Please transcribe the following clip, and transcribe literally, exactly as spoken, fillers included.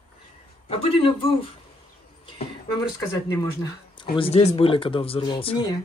А будинок був, вам розказати не можна. Вы здесь были, когда взорвался? Ні.